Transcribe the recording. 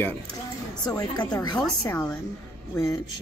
So I've got their house salad, which